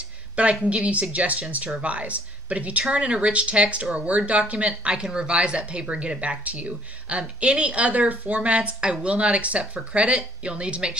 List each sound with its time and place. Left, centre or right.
0.7 s speech: right